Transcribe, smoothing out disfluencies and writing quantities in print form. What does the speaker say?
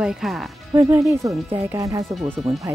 ค่ะ เพื่อนๆที่สนใจการทำสบู่สมุนไพร